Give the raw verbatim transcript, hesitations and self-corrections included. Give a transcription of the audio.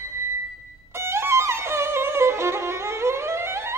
(no speech)